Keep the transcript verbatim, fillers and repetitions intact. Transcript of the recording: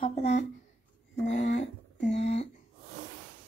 Top of that, and that, and that.